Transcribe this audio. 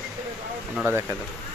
ওনারা দেখা দাও।